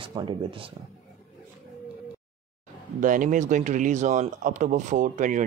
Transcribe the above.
Disappointed with this one. The anime is going to release on October 4, 2020.